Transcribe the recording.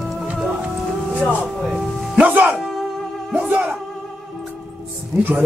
Nokuzola! Nokuzola! Ngijwayele.